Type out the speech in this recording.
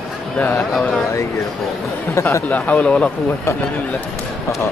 لا حول ولا لا حول ولا قوة إلا بالله.